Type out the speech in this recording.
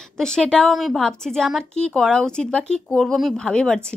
তো সেটাও আমি ভাবছি যে আমার কি করা উচিত বা কি করবো আমি ভাবে পারছি।